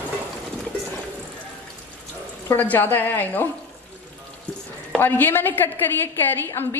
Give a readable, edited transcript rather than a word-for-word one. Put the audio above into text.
थोड़ा ज़्यादा है I know. और ये मैंने कट करी है कैरी अम्बी।